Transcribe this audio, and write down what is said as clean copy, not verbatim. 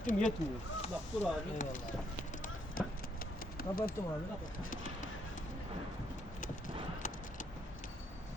Yetmiyor. Bak dur abi. Eyvallah. Kapattım abi.